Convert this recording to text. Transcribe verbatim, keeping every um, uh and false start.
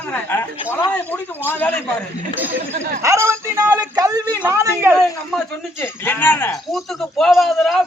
குழாயை மூடிட்டு உன் வேலையை பாரு. அறுபத்தி நாலு கல்வி நாணயங்கள். எங்க அம்மா சொன்னுச்சு, என்னன்னு? கூத்துக்கு போவாதடா.